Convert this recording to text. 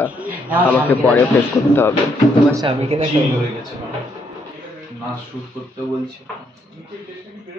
আমাকে পরে ফেস করতে হবে। তোমার স্বামীকে দেখো। হয়ে গেছে, না শুট করতে বলছি।